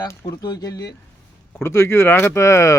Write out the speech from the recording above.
கொடுத்து வைக்கலையே. கொடுத்து வைக்கிறது ராகத்தை.